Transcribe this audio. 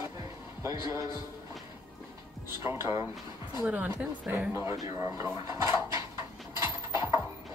Thanks, guys. It's go time. It's a little intense there. I have no idea where I'm going.